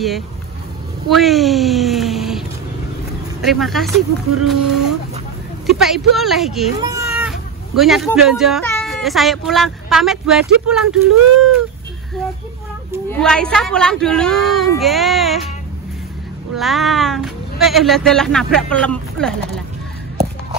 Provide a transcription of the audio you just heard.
Piye? Wih. Terima kasih, Bu Guru. Di Pak Ibu oleh iki. Nggo nyatet blonjo. Ya, saya pulang. Pamit, Bu Adi pulang dulu. Bu Aisyah pulang dulu, nggih. Pulang. Eh, lah lah, nabrak pelem. Lah lah lah.